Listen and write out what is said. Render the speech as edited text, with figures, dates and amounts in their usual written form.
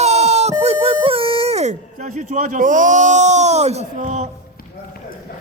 뿌이 뿌이 뿌이. 자, 슛 좋아졌어. 오! 좋아졌어.